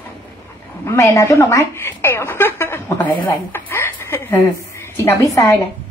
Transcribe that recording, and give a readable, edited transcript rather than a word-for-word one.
Mẹ nào chút nồng nách? Em. Chị nào biết sai này.